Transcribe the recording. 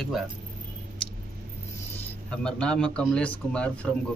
ठीक बा। हमर नाम है कमलेश कुमार फ्रॉम।